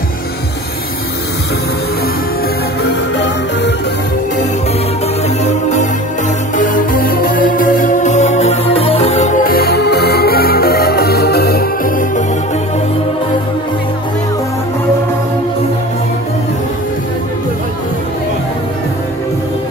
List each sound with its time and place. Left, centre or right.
5.4 s music: left